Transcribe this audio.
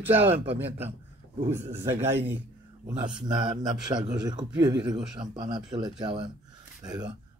Chciałem, pamiętam, był zagajnik u nas na Psiagorze, kupiłem tego szampana, przeleciałem tego.